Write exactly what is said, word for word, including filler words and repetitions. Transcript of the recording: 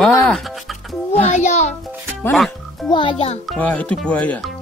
Wah. Buaya. Mana? Buaya. Wah, itu buaya.